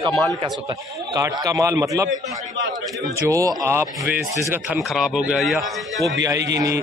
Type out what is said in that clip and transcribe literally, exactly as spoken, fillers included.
का माल कैसा होता है? काट का माल मतलब जो आप वेस्ट, जिसका थन खराब हो गया या वो भी आएगी नहीं।